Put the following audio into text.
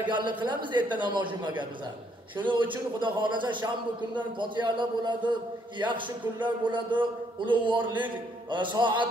Tayyorgarlik qilamiz erta namoz jumaga bizlar. Shuning uchun Xudo xolasa shanba kundan fotihalar bo'ladi, yaxshi kunlar bo'ladi, ulug'vorlik soat.